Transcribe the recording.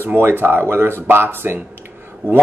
Muay Thai, whether it's boxing, one